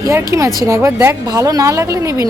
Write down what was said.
ইয়ার কি মারছি না, একবার দেখ, ভালো না লাগলে নিবি না।